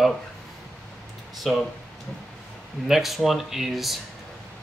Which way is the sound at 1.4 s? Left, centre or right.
Centre.